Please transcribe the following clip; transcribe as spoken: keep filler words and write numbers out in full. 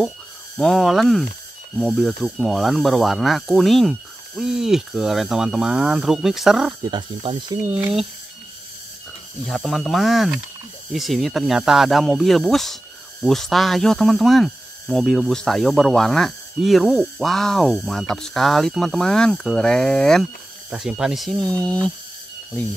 Molen. Mobil truk molen berwarna kuning. Wih, keren teman-teman. Truk mixer kita simpan di sini. Lihat teman-teman, di sini ternyata ada mobil bus. Bus Tayo teman-teman. Mobil bus Tayo berwarna biru. Wow, mantap sekali teman-teman. Keren. Kita simpan di sini. Lihat.